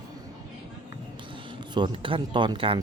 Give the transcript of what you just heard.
ส่วนขั้นตอนการ